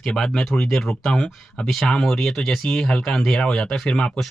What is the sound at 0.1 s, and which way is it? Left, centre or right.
Speech, centre.